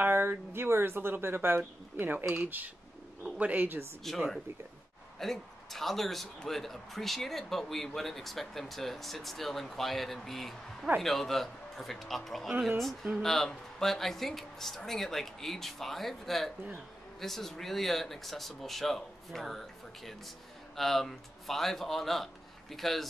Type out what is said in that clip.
Our viewers a little bit about, you know, age, what ages you think would be good. I think toddlers would appreciate it, but we wouldn't expect them to sit still and quiet and be, you know, the perfect opera audience. But I think starting at like age 5, that this is really an accessible show for kids, 5 on up, because